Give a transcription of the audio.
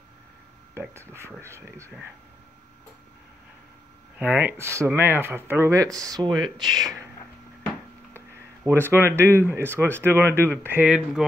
Back to the first phase here. Alright, so now if I throw that switch, what it's going to do, it's still going to do the ped